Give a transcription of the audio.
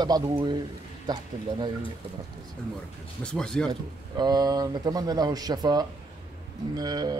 بعد هو تحت العناية المركزة. المركز مسموح زيارته؟ نتمنى له الشفاء.